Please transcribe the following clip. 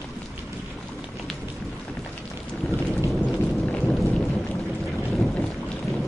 (no speech)